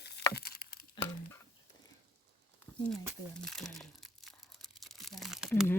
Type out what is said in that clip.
นี่ไงเกลือมีเกลืออยู่ คิดว่าน่าจะเป็น